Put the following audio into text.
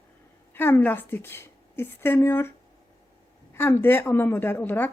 Hem lastik istemiyor hem de ana model olarak.